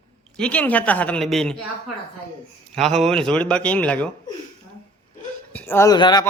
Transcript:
એ કેમ થતા હા તમને બેન? એ આફડા થાય છે. હા, જોડી બાકી એમ લાગ્યો. હાલો જરા.